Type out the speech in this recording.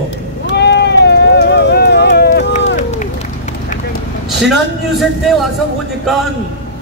지난 유세 때 와서 보니까.